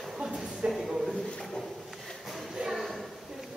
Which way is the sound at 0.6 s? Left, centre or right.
Right.